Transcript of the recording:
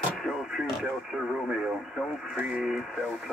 Golf 3 Delta Romeo. Golf 3 Delta.